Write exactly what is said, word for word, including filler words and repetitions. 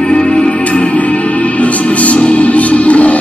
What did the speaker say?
Dreaming as the summer sky.